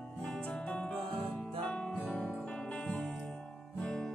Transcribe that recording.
Jingdom ba tang khumi.